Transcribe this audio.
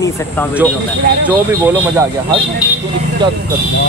नहीं सकता जो भी बोलो मजा आ गया। हाँ क्या दिक्कत है?